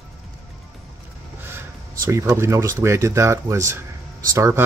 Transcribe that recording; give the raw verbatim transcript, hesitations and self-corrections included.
So you probably noticed the way I did that was star pattern.